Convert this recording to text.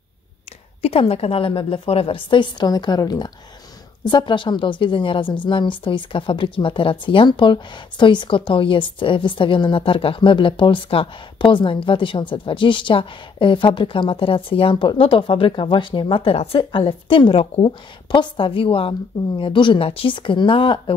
Witam na kanale Meble Forever, z tej strony Karolina. Zapraszam do zwiedzenia razem z nami stoiska fabryki materacy Janpol. Stoisko to jest wystawione na targach Meble Polska Poznań 2020. Fabryka materacy Janpol, no to fabryka właśnie materacy, ale w tym roku postawiła duży nacisk na